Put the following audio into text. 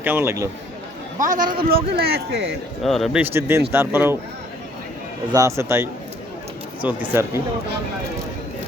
কেমন লাগলো? বাজারে তো লোকই নাই আজকে। ওরে, বৃষ্টির দিন, তারপরেও যা আছে তাই চলতেছে আর কি।